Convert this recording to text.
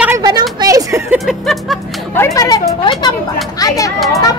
Laki ba ng face? Oy, pare, oy, ate,